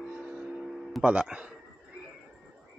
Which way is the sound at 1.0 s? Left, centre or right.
Centre.